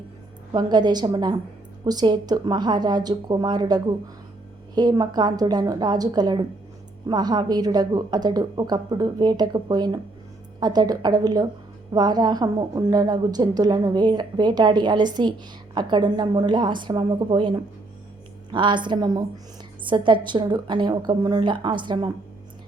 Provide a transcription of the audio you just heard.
వంగదేశమున కుసేతు మహారాజు కుమారుడగు హేమకాంతుడను రాజు కలడు. మహావీరుడగు అతడు ఒకప్పుడు వేటకు పోయెను. అతడు అడవిలో వరాహము మున్నగు జంతువులను వేటాడి అలసి అక్కడున్న మునుల ఆశ్రమముకు పోయెను. ఆ ఆశ్రమము శతర్చునుడు అనే ఒక మునుల ఆశ్రమం.